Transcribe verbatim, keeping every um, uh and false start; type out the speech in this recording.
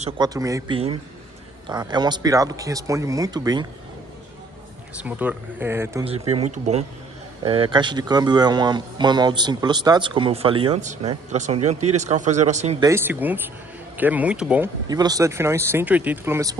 Quatro mil R P M, tá? É um aspirado que responde muito bem. Esse motor é, tem um desempenho muito bom. É, caixa de câmbio é uma manual de cinco velocidades, como eu falei antes, né? Tração dianteira, esse carro faz zero a cem em dez segundos, que é muito bom. E velocidade final em cento e oitenta quilômetros por